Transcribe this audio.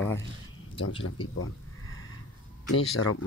ហើយចុងឆ្នាំ2000នេះសរុប។